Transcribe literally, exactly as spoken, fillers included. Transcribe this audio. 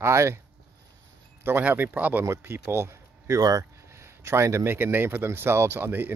I don't have any problem with people who are trying to make a name for themselves on the